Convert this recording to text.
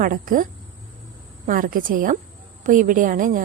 മടക്ക് മാർക്ക് ചെയ്യാം. അപ്പോൾ ഇവിടെയാണ് ഞാൻ